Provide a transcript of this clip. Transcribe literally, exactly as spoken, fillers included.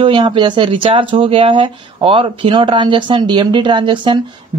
यहाँ पे जैसे रिचार्ज हो गया है और Fino transaction, D M D transaction.